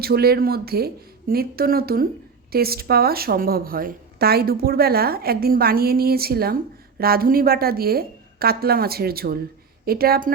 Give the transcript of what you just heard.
ঝোলের মধ্যে নিত্য নতুন টেস্ট পাওয়া সম্ভব হয়। তাই দুপুরবেলা একদিন বানিয়ে নিয়েছিলাম রাঁধুনি বাটা দিয়ে কাতলা মাছের ঝোল। এটা আপনার।